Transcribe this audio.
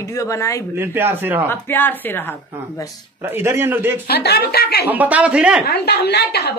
Video बनाई। लेकिन प्यार से रहा। अब प्यार से रहा। हाँ। बस। इधर ये न देख। हाँ, तो अब का कही? हम बतावत ही ना। हम तो हम नहीं कहब।